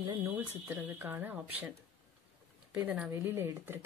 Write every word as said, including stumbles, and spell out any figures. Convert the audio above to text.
நூல் சுற்றுறதுக்கான ஆப்ஷன். இப்போ இதை நான் வெளியில் எடுத்திருக்கேன்.